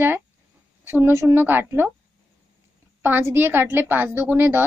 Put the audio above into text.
যায়, 0 0 কাটলো, 5 দিয়ে কাটলে 5 দুগুণে 10।